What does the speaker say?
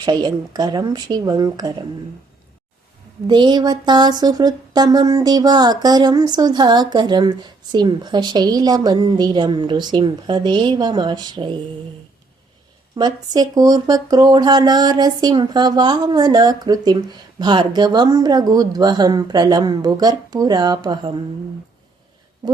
क्षयङ्करं शिवङ्करम्। देवतासुहृत्तमं दिवाकरं सुधाकरं सिंहशैलमन्दिरं नृसिंहदेवमाश्रये। मत्स्यकूर्मक्रोढनारसिंहवामनाकृतिं भार्गवं रघुद्वहं प्रलम्बुगर्पुरापहम्।